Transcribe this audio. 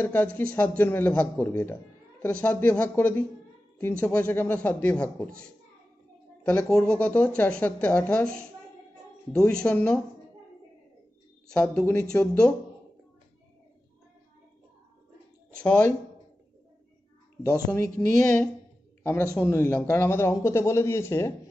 কাজ কি, 7 জন মিলে ভাগ করবে এটা, তাহলে 7 দিয়ে ভাগ করে দিই। 300 পয়সাকে আমরা 7 দিয়ে ভাগ করছি, তাহলে করব কত, 4 7 28, 2 0, 7 দুগুণি 14, 6, দশমিক নিয়ে আমরা শূন্য নিলাম, কারণ আমাদের অঙ্কতে বলে দিয়েছে।